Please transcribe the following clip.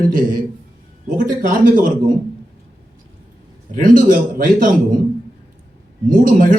అంటే ఒకటి కార్మిక వర్గం, రెండు రైతాంగం, మూడు మహిళ.